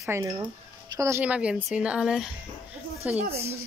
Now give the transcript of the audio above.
Fajne, no. Szkoda, że nie ma więcej, no ale to nic.